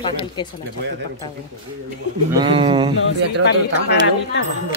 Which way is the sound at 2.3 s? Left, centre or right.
Centre.